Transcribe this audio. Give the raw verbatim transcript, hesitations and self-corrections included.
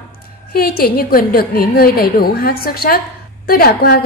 Khi chị Như Quỳnh được nghỉ ngơi đầy đủ hát xuất sắc, tôi đã qua.